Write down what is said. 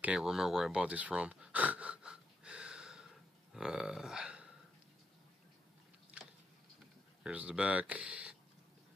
Can't remember where I bought these from. Here's the back.